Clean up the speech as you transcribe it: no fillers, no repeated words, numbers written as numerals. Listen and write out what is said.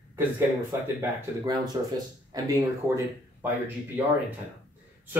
because it's getting reflected back to the ground surface and being recorded by your GPR antenna.